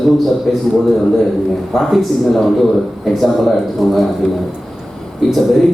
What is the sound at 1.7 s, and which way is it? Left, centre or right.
Speech, centre.